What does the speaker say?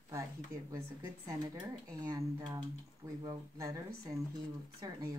But he was a good senator, and we wrote letters, and he certainly